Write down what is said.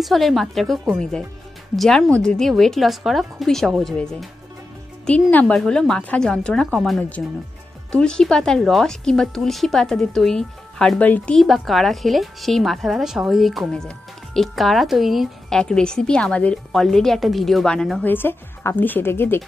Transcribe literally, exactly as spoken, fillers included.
কর্টিসলের মাত্রাকেও কমিয়ে দেয়, যার মধ্যে দিয়ে ওয়েট লস করা খুবই সহজ হয়ে যায়। তিন নাম্বার হলো মাথা যন্ত্রণা কমানোর জন্য তুলসী পাতার রস কিংবা তুলসী পাতা দিয়ে তৈরি হার্বাল টি বা কাড়া খেলে সেই মাথা ব্যথা সহজেই কমে যায়। এই কাড়া তৈরির এক রেসিপি আমাদের অলরেডি একটা ভিডিও বানানো হয়েছে, আপনি সেটাকে দেখতে।